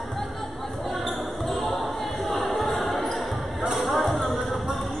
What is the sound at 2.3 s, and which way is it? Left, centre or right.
Music, centre.